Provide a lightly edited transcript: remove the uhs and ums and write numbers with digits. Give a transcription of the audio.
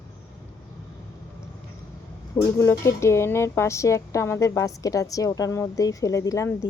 ফুলগুলোকে ড্রেনের পাশে একটা আমাদের বাস্কেট আছে, ওটার মধ্যেই ফেলে দিলাম।